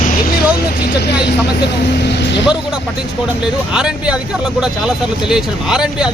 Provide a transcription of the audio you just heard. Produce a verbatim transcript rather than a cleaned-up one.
ఎన్ని రోజుల నుంచి చెప్పిన ఈ సమస్యను ఎవరు కూడా పట్టించుకోవడం లేదు. ఆర్అండ్బి అధికారులకు కూడా చాలాసార్లు తెలియజేసినాం. ఆర్అండ్బి.